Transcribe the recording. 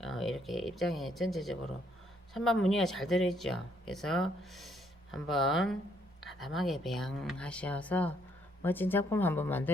이렇게 입장에 전체적으로 산반 무늬가 잘 들어있죠. 그래서 한번 아담하게 배양하셔서 멋진 작품 한번 만들.